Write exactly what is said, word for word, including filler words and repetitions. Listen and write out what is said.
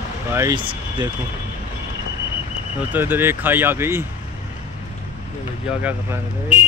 Guys देखो दोस्तों इधर एक खाई आ गई। ये भैया क्या कर रहा है?